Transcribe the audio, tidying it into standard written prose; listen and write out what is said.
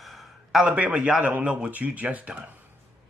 Alabama, y'all don't know what you just done.